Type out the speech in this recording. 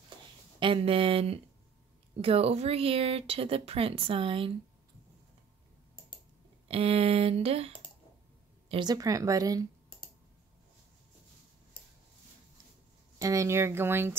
And then go over here to the print sign, and there's a print button. And then you're going